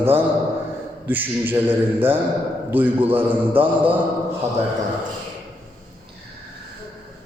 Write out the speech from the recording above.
Düşüncelerinden, duygularından da haberdardır.